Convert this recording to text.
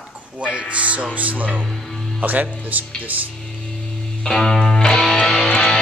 Quite so slow. Okay. This.